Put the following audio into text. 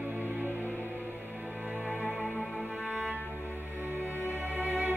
(no speech)